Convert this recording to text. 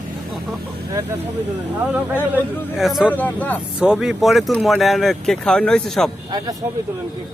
ছবি পরে তুল মনে কেক খাওয়ানো হয়েছে সব। একটা ছবি তোলেন।